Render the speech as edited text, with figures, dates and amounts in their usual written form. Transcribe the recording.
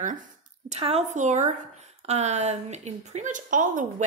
Tile floor in pretty much all the